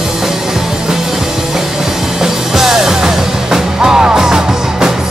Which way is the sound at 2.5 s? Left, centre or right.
Centre.